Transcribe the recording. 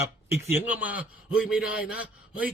อีกเสียงก็มา เฮ้ยไม่ได้นะเฮ้ย